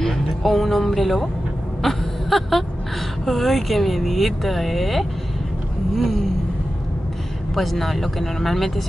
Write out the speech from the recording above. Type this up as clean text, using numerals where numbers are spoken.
¿O un hombre lobo? Ay, qué miedito, ¿eh? Pues no, lo que normalmente se